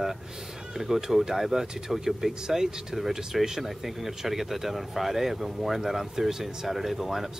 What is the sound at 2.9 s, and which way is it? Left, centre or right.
Speech, centre.